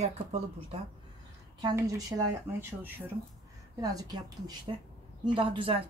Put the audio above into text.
Yer kapalı burada. Kendimce bir şeyler yapmaya çalışıyorum. Birazcık yaptım işte. Bunu daha düzelt.